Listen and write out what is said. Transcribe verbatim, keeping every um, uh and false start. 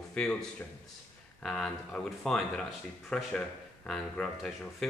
Field strengths. And I would find that actually pressure and gravitational field